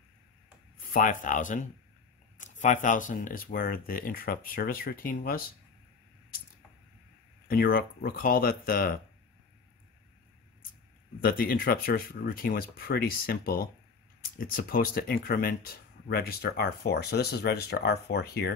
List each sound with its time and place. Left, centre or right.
0.7 s speech: left
7.4 s speech: left
11.2 s speech: left